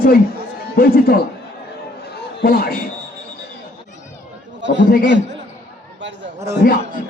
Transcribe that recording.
বৈচিতলা পলাশ অপু থেকে রিয়াজ।